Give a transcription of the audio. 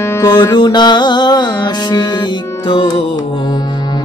করুণাসিক্ত।